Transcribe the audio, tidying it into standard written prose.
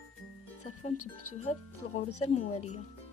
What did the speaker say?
صافي نثبتوها في الغرزه الموالية.